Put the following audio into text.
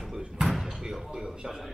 会有什么风险？会有哮喘。